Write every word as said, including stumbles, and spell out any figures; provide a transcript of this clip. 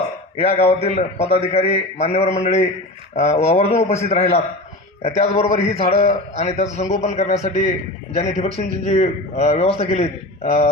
या गावातील पदाधिकारी, मान्यवर मंडळी अ, आवर्जून उपस्थित राहिलात. त्याचबरोबर ही झाडं आणि त्याचं संगोपन करण्यासाठी ज्यांनी ठिबक सिंचनची अ, व्यवस्था केली. अ,